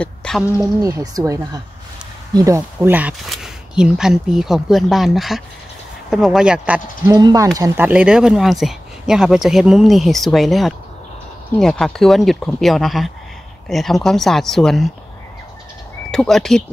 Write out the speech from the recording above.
จะทำมุมนี้ให้สวยนะคะ นี่ดอกกุหลาบหินพันปีของเพื่อนบ้านนะคะ เพิ่นบอกว่าอยากตัดมุมบ้านฉันตัดเลยเด้อ เพิ่นว่าจั่งซี้ เนี่ยค่ะ เพิ่นจะเฮ็ดมุมนี้ให้สวยเลยค่ะ เนี่ยค่ะ คือวันหยุดของเปรี้ยวนะคะ ก็จะทำความสะอาดสวนทุกอาทิตย์